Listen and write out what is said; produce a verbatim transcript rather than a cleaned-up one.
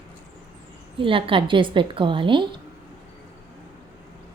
ఇలా కట్ చేసి పెట్టుకోవాలి.